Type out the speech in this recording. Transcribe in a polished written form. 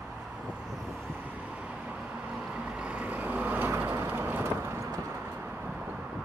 (no speech)